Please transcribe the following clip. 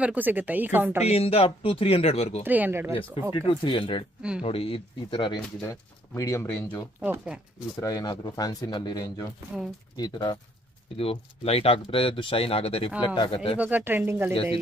ವರೆಗೂ ಸಿಗುತ್ತೆ ಈ ಕೌಂಟರ್? 50 ಇಂದ ಅಪ್ ಟು 300 ವರೆಗೂ. 300. S, 50 to 300. ನೋಡಿ, ಈ ತರ ರೇಂಜ್ ಇದೆ, ಮೀಡಿಯಂ ರೇಂಜು. ಈ ತರ ಏನಾದ್ರು ಫ್ಯಾನ್ಸಿನಲ್ಲಿ ರೇಂಜು. ಈ ತರ ಇದು ಲೈಟ್ ಆಗಿದ್ರೆ ಅದು ಶೈನ್ ಆಗುತ್ತೆ, ರಿಫ್ಲೆಕ್ಟ್ ಆಗುತ್ತೆ. ಇವಾಗ ಟ್ರೆಂಡಿಂಗ್ ಅಲ್ಲಿ ಇದೆ.